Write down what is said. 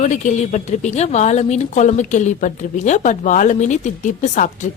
கேள்விப்பட்டிருப்பீங்க, வாழை மீன் குழம்பு கேள்விப்பட்டிருப்பீங்க. பட் வாழை மீன் தித்திப்பு சாப்பிட்ருக்கீங்க.